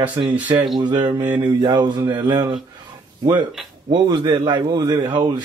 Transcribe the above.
I seen Shaq was there, man. Y'all was in Atlanta. What was that like? What was that whole